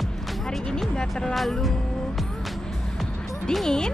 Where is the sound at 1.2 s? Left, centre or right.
Centre.